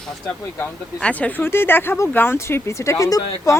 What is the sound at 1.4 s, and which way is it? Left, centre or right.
Speech, left.